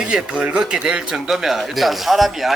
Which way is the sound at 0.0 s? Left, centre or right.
Centre.